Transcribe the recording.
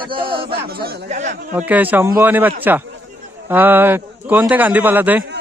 Okay, Shambhu आणि बच्चा. कोणत्या गांधी पालात आहे?